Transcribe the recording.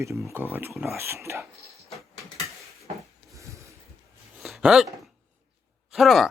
이름을 까가지고 나왔습니다. 에이! 사랑아!